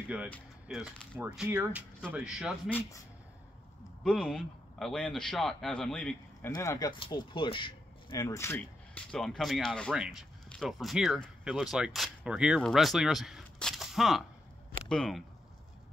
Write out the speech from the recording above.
Good is we're here, somebody shoves me, boom, I land the shot as I'm leaving, and then I've got the full push and retreat. So I'm coming out of range. So from here, it looks like we're here, we're wrestling, wrestling, huh, boom.